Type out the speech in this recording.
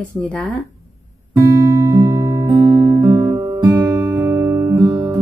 하겠습니다.